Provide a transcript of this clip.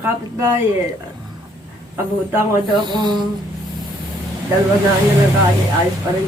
Kapitbahay, eh. Abutan ko daw kung dalawa na ang nagkakain, ayos pa rin.